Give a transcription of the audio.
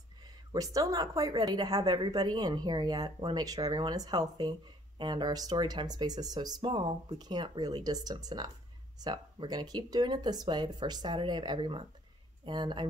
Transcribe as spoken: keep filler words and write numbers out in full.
We're still not quite ready to have everybody in here yet. Want to make sure everyone is healthy, and our storytime space is so small, we can't really distance enough. So we're gonna keep doing it this way the first Saturday of every month. And I'm